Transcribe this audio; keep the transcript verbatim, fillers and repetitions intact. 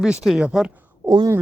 Bir isteği yapar. Oyun.